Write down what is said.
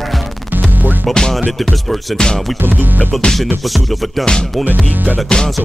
Work my mind at different spurts in time. We pollute evolution in pursuit of a dime. Wanna eat, gotta grind, so.